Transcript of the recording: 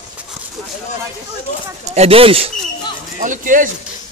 É deles? Olha o queijo.